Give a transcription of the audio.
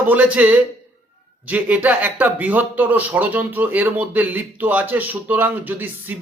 বলেছে যে এটা একটা বৃহত্তর ষড়যন্ত্র এর মধ্যে লিপ্ত আছে, সুতরাং যদি